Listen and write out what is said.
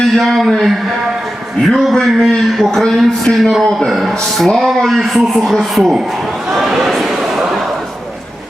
Яни, любий мій український народе, слава Ісусу Христу!